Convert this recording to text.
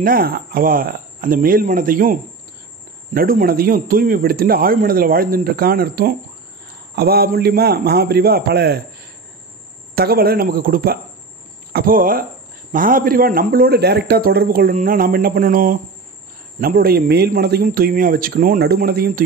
அவ அந்த மேல் மனதையும் நடுமனதையும் தூய்மைப்படுத்திட்டு ஆழ்மனதில் வாழ்ந்துட்டுருக்கான்னு அர்த்தம். அவ மூலியமாக மகாபெரிவா பல தகவலை நமக்கு கொடுப்பா. அப்போது மகாபெரிவா நம்மளோட டைரெக்டாக தொடர்பு கொள்ளணும்னா நாம் என்ன பண்ணணும்? நம்மளுடைய மேல் மனதையும் தூய்மையாக வச்சுக்கணும், நடுமனதையும்.